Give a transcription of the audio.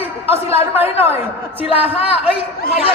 เอาศิลาขึ้นมาให้หน่อยศิลาห้าเอ้ยใคร